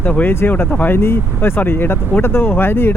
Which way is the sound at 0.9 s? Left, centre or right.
Left.